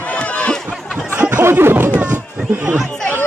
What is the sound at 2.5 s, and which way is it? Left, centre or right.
Speech, right.